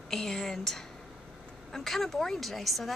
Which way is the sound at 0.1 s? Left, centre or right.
Centre.